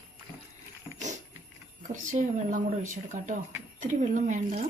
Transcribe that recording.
കുറച്ച് വെള്ളം കൂടെ ഒഴിച്ചു കൊടുക്കാം കേട്ടോ. ഒത്തിരി വെള്ളം വേണ്ട.